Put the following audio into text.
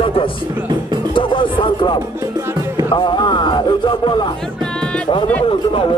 Tɔkɔs Fan Club. Egya bɔla. Ɔmo wɔ dwuma.